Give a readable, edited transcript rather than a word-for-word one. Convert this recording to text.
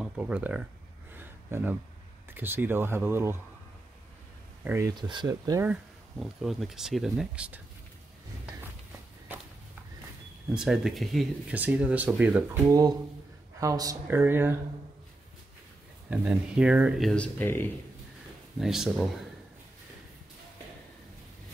Up over there. Then the casita will have a little area to sit there. We'll go in the casita next. Inside the casita, this will be the pool house area. And then here is a nice little